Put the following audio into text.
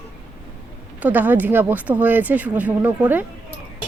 তো দেখো ঝিঙ্গা পোস্ত হয়েছে শুকনো শুকনো করে।